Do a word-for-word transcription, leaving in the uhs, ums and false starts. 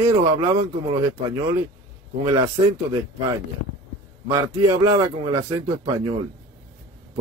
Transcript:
Hablaban como los españoles, con el acento de España. Martí hablaba con el acento español.